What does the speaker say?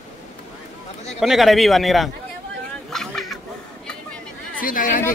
Pone cara viva, negra. Sí, una grande.